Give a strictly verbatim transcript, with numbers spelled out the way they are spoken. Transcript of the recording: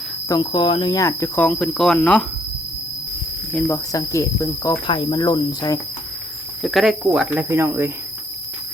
ต้องขออนุญาตเจ้าของเพิ่นก่อนเนาะ เห็นบ่สังเกตเบิ่งกอไผ่มันหล่นใส่ แล้วก็ได้กวาดเลยพี่น้องเอ้ย